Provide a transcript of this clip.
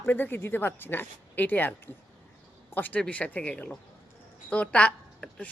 আপনাদেরকে দিতে পারছি না, এটাই আর কি কষ্টের বিষয় থেকে গেল। তো।